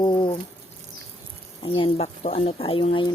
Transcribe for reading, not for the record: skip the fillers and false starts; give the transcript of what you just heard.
Ayan, back to ano tayo ngayon.